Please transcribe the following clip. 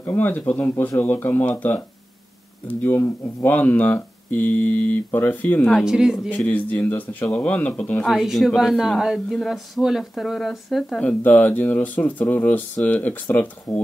Локомате, потом после локомата идем в ванна и парафин. А, через день. Через день, да. Сначала ванна, потом на следующий еще день ванна, один раз соль, а второй раз это? Да, один раз соль, второй раз экстракт хвои.